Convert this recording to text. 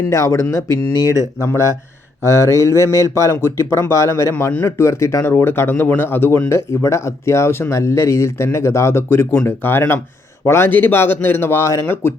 അവിടുന്ന് പിന്നീട് നമ്മളെ റെയിൽവേ മേൽപ്പാലം കുറ്റിപ്പുറം പാലം വരെ മണ്ണിട്ടുയർത്തിയിട്ടാണ് റോഡ് കടന്നു പോകുന്നത്. അതുകൊണ്ട് ഇവിടെ അത്യാവശ്യം നല്ല രീതിയിൽ തന്നെ ഗതാഗതക്കുരുക്കുണ്ട്. കാരണം വളാഞ്ചേരി ഭാഗത്ത് നിന്ന് വരുന്ന വാഹനങ്ങൾ